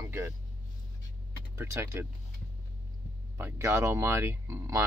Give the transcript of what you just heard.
I'm good. Protected by God Almighty, my